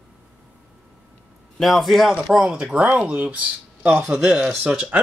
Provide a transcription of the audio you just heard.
Now, if you have the problem with the ground loops off of this, which I